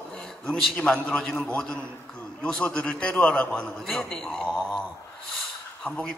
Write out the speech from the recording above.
음식이 만들어지는 모든 그 요소들을 terroir라고 하는 거죠? 네네네. 아, 한복이.